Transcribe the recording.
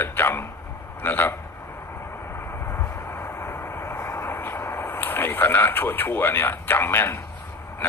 จำนะครับ ไอ้คณะชั่วๆเนี่ยจำแม่น